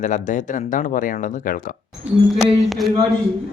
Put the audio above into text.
എന്തായാലും അദ്ദേഹത്തിന് എന്താണ് പറയാനുള്ളതെന്ന് കേൾക്കാം. ഇന്നത്തെ ഈ പരിപാടി.